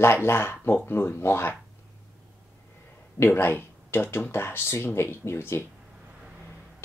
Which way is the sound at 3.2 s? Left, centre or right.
Left.